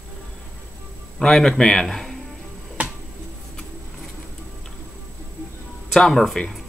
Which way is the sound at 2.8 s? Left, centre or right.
Right.